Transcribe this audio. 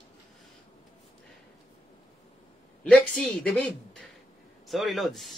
Lexi David. Sorry, Lods.